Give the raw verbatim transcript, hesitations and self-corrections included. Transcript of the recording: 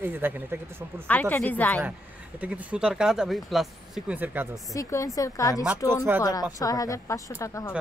এই যে দেখেন, এটা কিন্তু সম্পূর্ণ সুতার আরেকটা ডিজাইন। হ্যাঁ, এটা কিন্তু সুতার কাজ প্লাস সিকোয়েন্সের কাজ আছে, সিকোয়েন্সের কাজ, স্টোন করা। ছয় হাজার পাঁচশো টাকা হবে।